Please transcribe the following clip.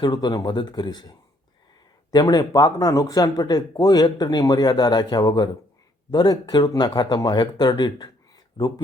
ખેડૂતોને મદદ કરી છે. તેમણે પાકના નુકસાન પેટે કોઈ હેક્ટરની મર્યાદા રાખ્યા વગર દરેક ખેડૂતના ખાતામાં હેક્ટર દીઠ રૂ.